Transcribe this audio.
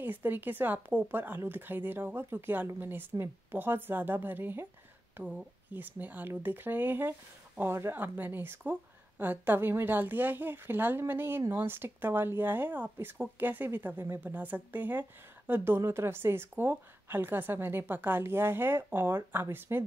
इस तरीके से आपको ऊपर आलू दिखाई दे रहा होगा क्योंकि आलू मैंने इसमें बहुत ज़्यादा भरे हैं, तो इसमें आलू दिख रहे हैं। और अब मैंने इसको तवे में डाल दिया है। फ़िलहाल मैंने ये नॉन स्टिक तवा लिया है, आप इसको कैसे भी तवे में बना सकते हैं। और दोनों तरफ से इसको हल्का सा मैंने पका लिया है और अब इसमें